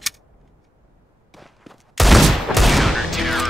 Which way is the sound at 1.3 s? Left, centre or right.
Centre.